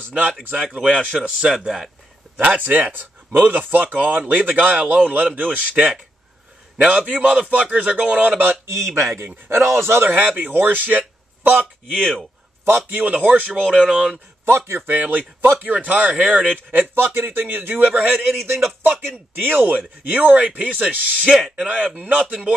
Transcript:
Is not exactly the way I should have said that. That's it. Move the fuck on. Leave the guy alone. Let him do his shtick. Now, if you motherfuckers are going on about e-bagging and all this other happy horse shit, fuck you. Fuck you and the horse you rolled in on. Fuck your family. Fuck your entire heritage. And fuck anything that you ever had anything to fucking deal with. You are a piece of shit, and I have nothing more.